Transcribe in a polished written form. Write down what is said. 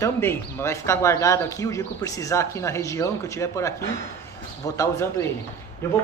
Também, vai ficar guardado aqui, o dia que eu precisar aqui na região, que eu tiver por aqui, vou estar usando ele. Eu vou